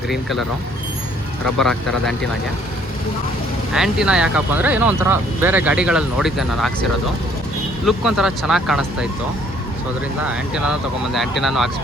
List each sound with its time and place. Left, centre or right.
0.1 s speech: centre
1.5 s speech: centre
3.8 s speech: centre
7.9 s speech: centre
10.2 s speech: centre